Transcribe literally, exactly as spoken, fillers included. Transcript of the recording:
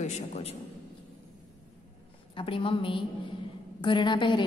શકો છો. આપણી મમ્મી ઘરેણાં પહેરે.